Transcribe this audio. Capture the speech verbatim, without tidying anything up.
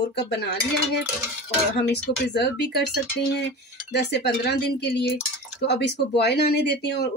Cup बना लिया है और हम इसको प्रिजर्व भी कर सकते हैं दस से पंद्रह दिन के लिए। तो अब इसको बॉयल आने देते हैं और।